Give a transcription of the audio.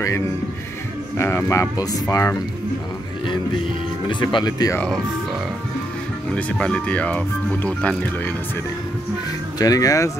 In Maples Farm, in the municipality of Pototan, Iloilo City. Joining us